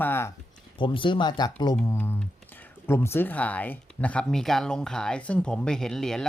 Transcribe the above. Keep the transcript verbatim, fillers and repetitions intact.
มาผมซื้อมาจากกลุ่ม กลุ่มซื้อขายนะครับ มีการลงขายซึ่งผมไปเห็นเหรียญแล้ว